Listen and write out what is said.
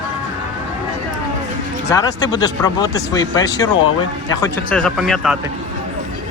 Зараз ти будеш пробувати свої перші роли. Я хочу це запам'ятати.